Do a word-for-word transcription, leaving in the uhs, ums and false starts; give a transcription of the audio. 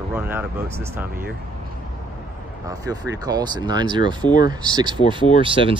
We're running out of boats this time of year. Uh, feel free to call us at nine zero four, six four four, seven.